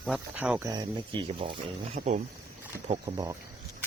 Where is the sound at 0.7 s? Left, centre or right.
Centre.